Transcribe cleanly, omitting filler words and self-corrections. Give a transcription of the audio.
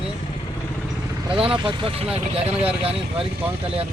ప్రధాన ప్రతిపక్ష నాయకుడు జగన్ గారు కానీ ఇంతవరకు పవన్ కళ్యాణ్.